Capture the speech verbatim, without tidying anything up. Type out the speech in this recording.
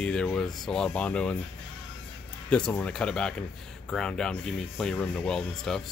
There was a lot of Bondo, and this one, when I cut it back and ground down to give me plenty of room to weld and stuff.